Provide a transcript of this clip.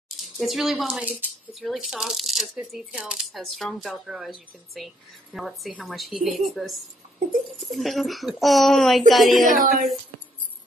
It's really well made. It's really soft. It has good details. Has strong Velcro, as you can see. Now let's see how much he hates this. Oh my god.